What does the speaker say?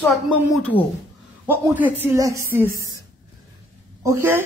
Sòt, mwen moutre w. W ap moutre ti Lexus. Ok?